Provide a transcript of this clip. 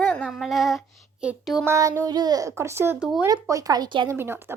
നമ്മൾ ഏറ്റുമാനൂർ കുറച്ച് ദൂരെ പോയി കഴിക്കാമെന്ന് പിന്നെ ഓർത്തു.